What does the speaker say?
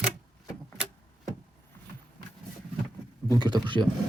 Бункер також є.